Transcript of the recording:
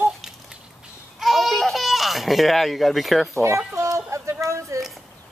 Yeah, you gotta be careful. Careful of the roses.